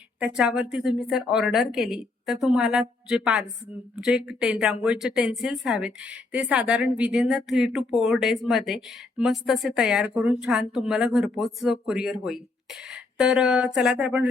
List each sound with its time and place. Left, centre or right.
0.2 s speech: centre